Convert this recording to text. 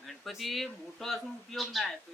गणपती मोठा असून उपयोग नाही. तो.